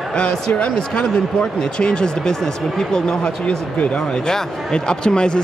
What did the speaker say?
CRM is kind of important. It changes the business when people know how to use it good. Huh? It optimizes.